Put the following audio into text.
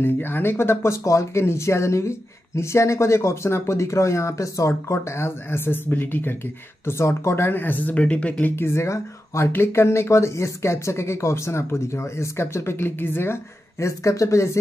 आने के बाद आपको स्क्रॉल करके नीचे आ जाने होगी। नीचे आने के बाद एक ऑप्शन आपको दिख रहा हो यहाँ पे shortcut as accessibility करके, तो shortcut and accessibility पे क्लिक कीजिएगा। और क्लिक करने के बाद एस कैप्चर करके एक ऑप्शन आपको दिख रहा हो, एस कैप्चर पे क्लिक कीजिएगा। एस कैप्चर पे जैसे